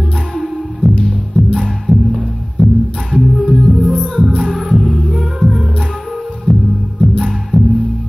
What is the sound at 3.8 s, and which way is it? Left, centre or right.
Music, left.